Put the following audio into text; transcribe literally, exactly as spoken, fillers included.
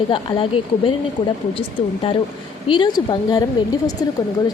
అలాగే కుబేరుని కూడా పూజిస్తూ ఉంటారు. ఈరోజు బంగారం, వెండి వస్తువులు కొనుగోలు.